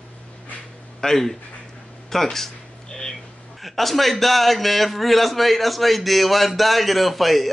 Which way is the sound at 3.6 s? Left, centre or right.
Centre.